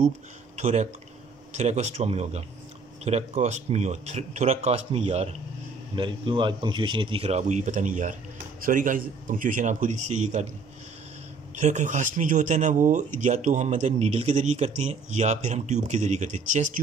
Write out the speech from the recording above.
थोरेकोस्टोमी होगा, थोरेकोस्टमी यार, मैं क्यों आज पंक्चुएशन इतनी ख़राब हुई पता नहीं यार, sorry guys, punctuation आप खुद ही से ये कर। थोरेकोस्टमी जो होता है ना वो या तो हम मतलब नीडल के ज़रिए करते हैं या फिर हम ट्यूब के ज़रिए करते हैं। चेस्ट।